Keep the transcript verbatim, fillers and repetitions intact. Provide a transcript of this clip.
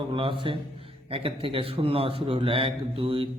আছে? একের থেকে শূন্য শুরু হলো, এক, দুই।